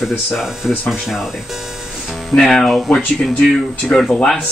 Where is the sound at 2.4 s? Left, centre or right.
Centre.